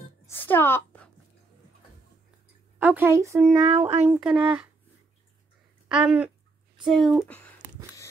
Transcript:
Stop. Okay, so now I'm gonna do.